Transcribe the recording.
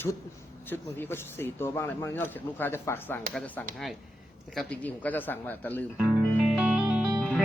ชุดบางทีก็ชุด4ตัวบ้างอะไรบ้างนอกจากลูกค้าจะฝากสั่งก็จะสั่งให้นะครับจริงๆผมก็จะสั่งมาแต่ลืม